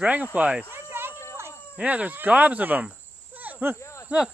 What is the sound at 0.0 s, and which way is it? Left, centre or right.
Speech, right.